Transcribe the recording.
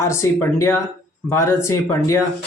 RC Pandya, Bharatsinh Pandya.